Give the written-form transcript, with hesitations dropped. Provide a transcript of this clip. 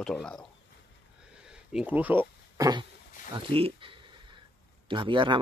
Otro lado. Incluso aquí había ramas.